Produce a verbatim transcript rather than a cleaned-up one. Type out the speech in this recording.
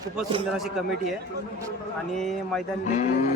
खूपच सुंदर अशी कमिटी आहे आणि मैदान देखील.